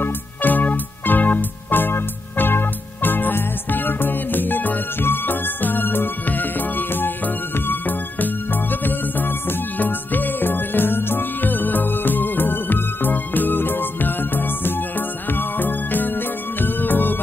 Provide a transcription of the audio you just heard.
I still can hear that jukebox softly playing. The face I see each day belong to you. No, there's not a single sound, and there's nobody.